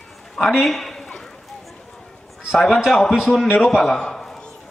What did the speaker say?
आणि साहेबांच्या ऑफिसहून निरोप आला.